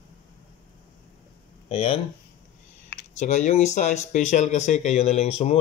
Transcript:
Ayan. Tsaka yung isa special kasi kayo na lang.